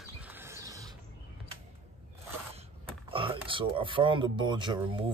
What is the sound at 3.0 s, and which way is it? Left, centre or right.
Speech, centre.